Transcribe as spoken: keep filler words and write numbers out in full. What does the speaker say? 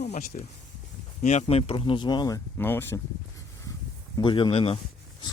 Ну, бачите, ніяк ми і прогнозували на осінь. Бур'янина.